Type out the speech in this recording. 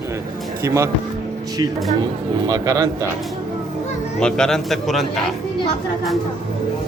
Evet. Timak Çil. Makaranta. Makaranta kuranta. Makrakanta.